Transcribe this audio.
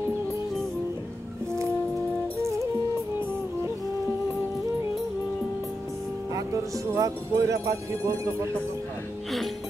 আদর সোহাগ কইরা পাখি বলতো কত কথা।